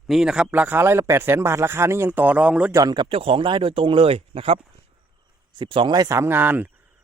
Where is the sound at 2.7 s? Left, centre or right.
Right.